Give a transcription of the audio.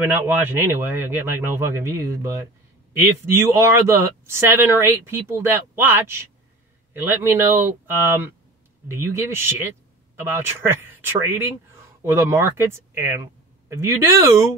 Not watching anyway. I get like no fucking views, but if you are the 7 or 8 people that watch, let me know, do you give a shit about trading or the markets? And if you do,